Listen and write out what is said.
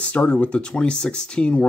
Started with the 2016 World